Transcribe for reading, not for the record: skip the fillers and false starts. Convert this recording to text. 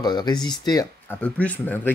résister un peu plus, malgré